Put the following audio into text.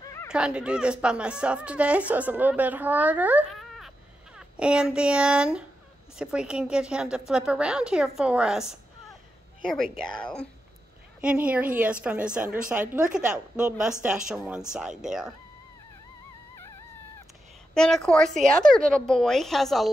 Trying to do this by myself today, so it's a little bit harder. And then, let's see if we can get him to flip around here for us. Here we go. And here he is from his underside. Look at that little mustache on one side there. Then, of course, the other little boy has a